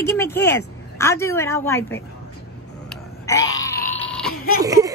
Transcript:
Give me a kiss. I'll do it. I'll wipe it.